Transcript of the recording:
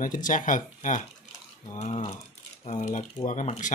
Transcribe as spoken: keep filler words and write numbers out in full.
Nó chính xác hơn ha. À, à, lật qua cái mặt sau.